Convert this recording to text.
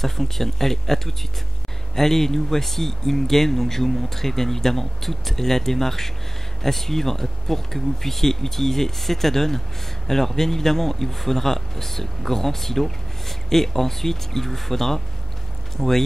Ça fonctionne. Allez, à tout de suite. Allez, nous voici in-game, donc je vais vous montrer bien évidemment toute la démarche à suivre pour que vous puissiez utiliser cet add-on. Alors bien évidemment, il vous faudra ce grand silo et ensuite il vous faudra, vous voyez,